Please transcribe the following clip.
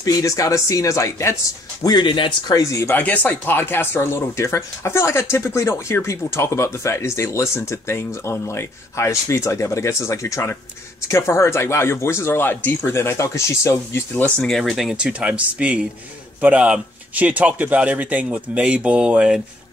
Speed is kind of seen as like, that's weird and that's crazy. But I guess like podcasts are a little different. I feel like I typically don't hear people talk about the fact is they listen to things on like higher speeds like that. But I guess it's like you're trying to, for her, it's like, wow, your voices are a lot deeper than I thought because she's so used to listening to everything in 2 times speed. But she had talked about everything with Mabel and